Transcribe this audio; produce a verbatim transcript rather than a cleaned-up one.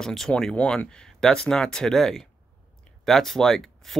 twenty-one. That's not today. That's like